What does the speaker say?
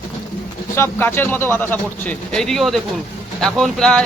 সব কাচের মতো বাতাসা পড়ছে। এইদিকেও দেখুন, এখন প্রায়।